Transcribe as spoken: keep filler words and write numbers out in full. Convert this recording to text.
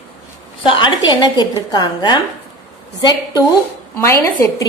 So அடுத்து என்ன கேட்டிருக்காங்க? Z two minus Z three.